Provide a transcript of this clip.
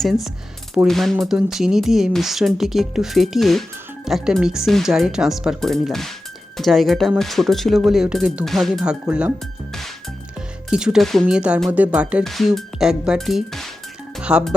Essence, পরিমাণ মতন চিনি দিয়ে মিশ্রণটিকে একটু ফেটিয়ে একটা মিক্সিং জারে ট্রান্সফার করে নিলাম। জায়গাটা আমার ছোট ছিল বলে ওটাকে দুভাগে ভাগ করলাম। কিছুটা কমিয়ে তার মধ্যে বাটার কিউব এক বাটি, হাফ।